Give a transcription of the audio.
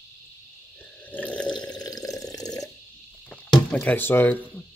Okay, so